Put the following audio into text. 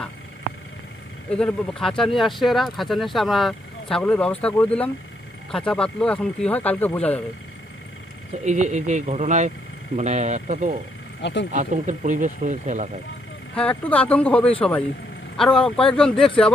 এদের খাঁচা নিয়ে আসছে এরা, খাঁচা নিয়ে এসে আমরা ছাগলের ব্যবস্থা করে দিলাম। খাঁচা পাতলো, এখন কি হয় কালকে বোঝা যাবে। আচ্ছা, এই যে ঘটনায় মানে একটা তো আতঙ্কের পরিবেশ রয়েছে এলাকায়। হ্যাঁ, একটু তো আতঙ্ক হবেই সবাই। আরও কয়েকজন দেখছে আবার।